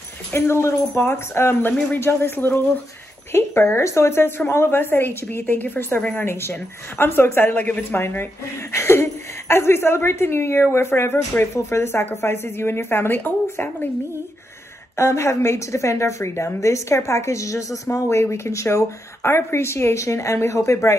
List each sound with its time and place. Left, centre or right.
0.3 s a woman's voice: left; by 6.2 s centre
6.2 s speech: left
8.7 s a sound: left
9.5 s a woman's voice: left
15.0 s a woman's voice: left